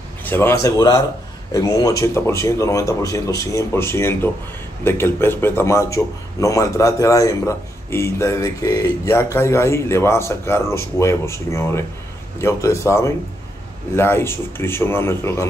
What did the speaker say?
Se van a asegurar en un 80%, 90%, 100% de que el pez beta macho no maltrate a la hembra, y desde que ya caiga ahí le va a sacar los huevos, señores. Ya ustedes saben, like, suscripción a nuestro canal.